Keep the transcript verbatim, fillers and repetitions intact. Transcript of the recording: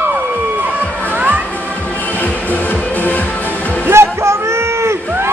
Yeah, Kobe!